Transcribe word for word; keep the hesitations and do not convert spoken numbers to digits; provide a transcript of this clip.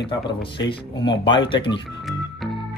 Para vocês o Mobile Technician.